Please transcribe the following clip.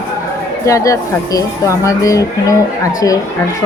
যা যা থাকে, তো আমাদের ওখানেও আছে। আর।